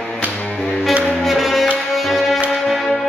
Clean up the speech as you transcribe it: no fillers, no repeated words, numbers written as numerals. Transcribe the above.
(no speech)